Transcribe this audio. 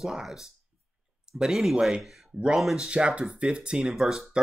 lives. But anyway, Romans chapter 15 and verse